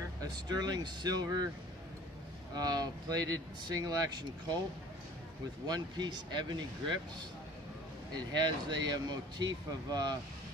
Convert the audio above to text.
A sterling silver plated single action Colt with one piece ebony grips. It has a motif of